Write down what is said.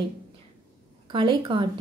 களைகாட்டி.